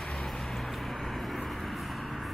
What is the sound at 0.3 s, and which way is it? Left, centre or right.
Vehicle, centre.